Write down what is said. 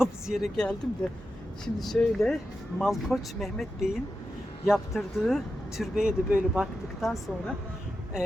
Yere geldim de şimdi şöyle Malkoç Mehmet Bey'in yaptırdığı türbeye de böyle baktıktan sonra.